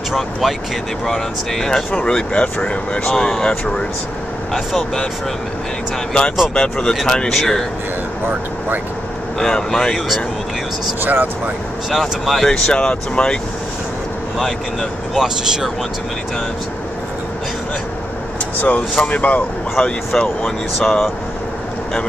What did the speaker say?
Drunk white kid they brought on stage. Yeah, I felt really bad for him, actually, afterwards. I felt bad for him anytime. No, I felt bad for the tiny shirt. Yeah, Mike. Yeah, Mike, man. He was cool, though. He was a smart. Shout out to Mike. Shout out to Mike. Big shout out to Mike. Mike and who washed his shirt one too many times. So tell me about how you felt when you saw